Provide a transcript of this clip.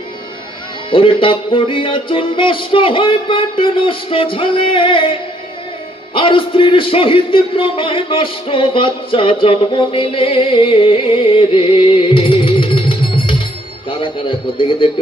ওরে টাক পড়িয়া চুল নষ্ট হয়, পেট নষ্ট ঝালে, আর স্ত্রীর সহিত প্রণয় নষ্ট, বাচ্চা জন্ম নিলে রে। কারা কারা একবার দেখে।